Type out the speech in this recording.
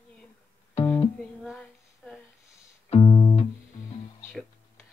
You realize this truth.